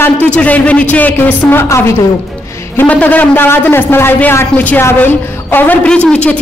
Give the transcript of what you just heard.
Prantij railway નીચે એક ઇસમ આવી ગયો. હિંમતનગર અમદાવાદ નેશનલ હાઈવે 8 નીચે આવેલ ઓવરબ્રિજ નીચેથી.